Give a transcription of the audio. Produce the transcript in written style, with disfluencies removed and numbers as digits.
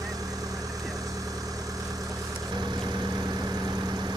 Metri, 2 metri 10.